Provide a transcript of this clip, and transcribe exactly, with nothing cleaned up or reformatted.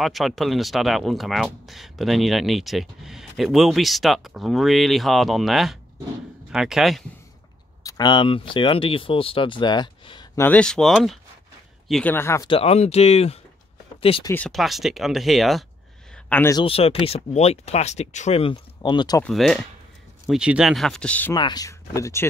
I tried pulling the stud out, wouldn't come out, but then you don't need to. It will be stuck really hard on there. Okay. Um, so you undo your four studs there. Now this one, you're gonna have to undo this piece of plastic under here, and there's also a piece of white plastic trim on the top of it, which you then have to smash with a chisel.